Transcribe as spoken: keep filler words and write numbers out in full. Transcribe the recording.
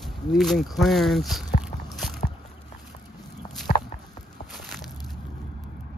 Leaving Clarence.